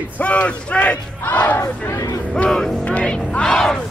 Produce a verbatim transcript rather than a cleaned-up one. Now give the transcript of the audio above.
Whose streets? Our streets. Whose streets? Our